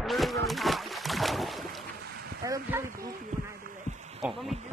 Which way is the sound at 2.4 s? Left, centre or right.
Centre.